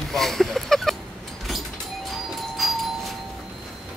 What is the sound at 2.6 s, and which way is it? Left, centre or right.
Doorbell, centre.